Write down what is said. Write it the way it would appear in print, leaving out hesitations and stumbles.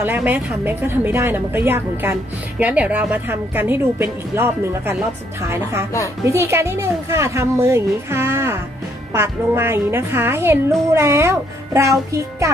อนแรกแม่ทำแม่ก็ทำไม่ได้นะมันก็ยากเหมือนกันงั้นเดี๋ยวเรามาทำกันให้ดูเป็นอีกรอบหนึ่งแล้วกันรอบสุดท้ายนะคะวิธีการที่หนึ่งค่ะทำมืออย่างนี้ค่ะปัดลงมาอย่างนี้นะคะเห็นรูแล้วเราพลิกกลับ